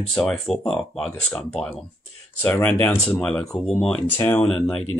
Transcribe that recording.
So I thought, well, I'll just go and buy one. So I ran down to my local Walmart in town and they didn't